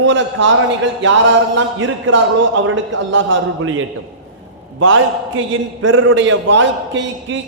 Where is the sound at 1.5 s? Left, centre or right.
Right.